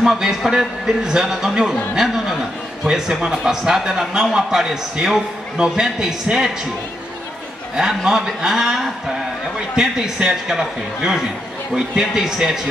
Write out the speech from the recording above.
Uma vez parabenizando a Dona Yolanda, né, Dona Yolanda? Foi a semana passada, ela não apareceu. 97? É, 9, ah, tá. É 87 que ela fez, viu, gente? 87.